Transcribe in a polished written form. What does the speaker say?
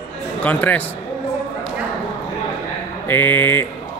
Con tres.